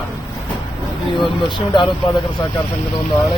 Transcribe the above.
ಈ ಒಂದು ಲಕ್ಷ್ಮೀ ಹಾಲು ಉತ್ಪಾದಕರ ಸಹಕಾರ ಸಂಘದ ಒಂದು ಹಳೆ.